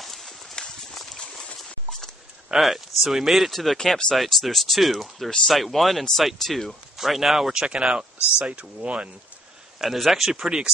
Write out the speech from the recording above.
Alright, so we made it to the campsites. There's two. There's Site 1 and Site 2. Right now we're checking out Site 1. And there's actually pretty